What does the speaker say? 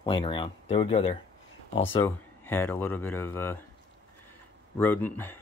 laying around. They would go there. Also had a little bit of rodent